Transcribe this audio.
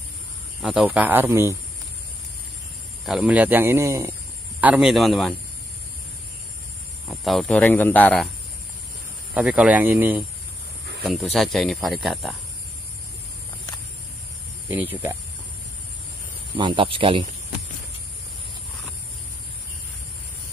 Ataukah army? Kalau melihat yang ini army teman-teman, atau doreng tentara. Tapi kalau yang ini tentu saja ini variegata. Ini juga mantap sekali.